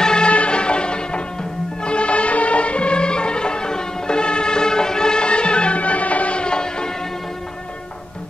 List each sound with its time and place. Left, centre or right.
0.0 s music: left